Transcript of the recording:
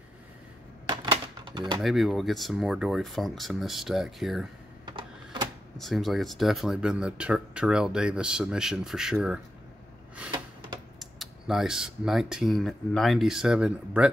Yeah, maybe we'll get some more Dory Funks in this stack here. It seems like it's definitely been the Terrell Davis submission for sure. Nice 1997 Bret.